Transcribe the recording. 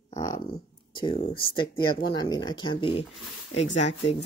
to stick the other one. I mean, I can't be exact.